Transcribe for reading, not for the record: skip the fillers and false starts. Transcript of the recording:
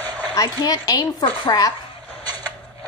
I can't aim for crap.